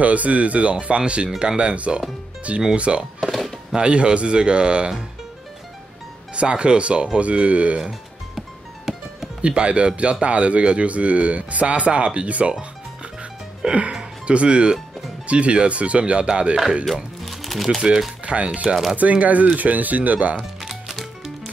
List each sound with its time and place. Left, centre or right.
0.0 s speech: right
3.2 s music: centre
3.7 s speech: right
6.3 s speech: right
8.4 s music: centre
9.4 s speech: right
13.7 s speech: right
16.8 s music: centre
18.2 s speech: right
18.9 s speech: right
20.6 s music: centre